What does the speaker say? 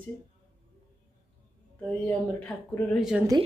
ତ ଇଏ ଆମର ଠାକୁର ରହିଛନ୍ତି।